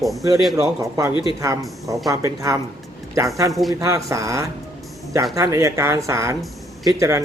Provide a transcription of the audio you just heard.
ผมเพื่อเรียกร้องขอความยุติธรรม ขอความเป็นธรรม จากท่านผู้พิพากษา จากท่านอัยการศาลพิจาร